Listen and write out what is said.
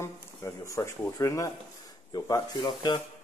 You have your fresh water inlet, your battery locker.